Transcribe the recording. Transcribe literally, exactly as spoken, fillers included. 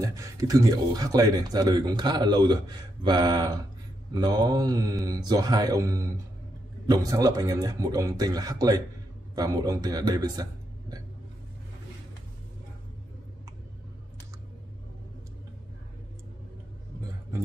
Cái thương hiệu Harley này ra đời cũng khá là lâu rồi và nó do hai ông đồng sáng lập anh em nhé, một ông tên là Harley và một ông tên là Davidson. Đấy.